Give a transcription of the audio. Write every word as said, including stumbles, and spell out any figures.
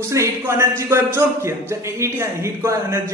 उसने हीट को एनर्जी को एब्जॉर्ब किया। जब हीट हीट को एनर्जी।